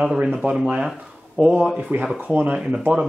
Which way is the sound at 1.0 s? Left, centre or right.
Centre.